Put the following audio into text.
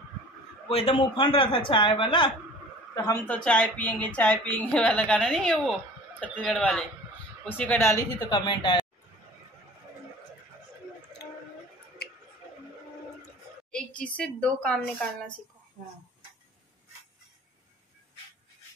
वो एकदम उफन रहा था चाय वाला, तो हम तो चाय पियेंगे चाय पियेंगे वाला गाना नहीं है वो छत्तीसगढ़ वाले, उसी का डाली थी तो कमेंट आया। एक चीज से दो काम निकालना सीखो। हाँ।